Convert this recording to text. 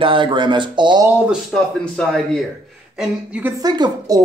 Diagram as all the stuff inside here. And you can think of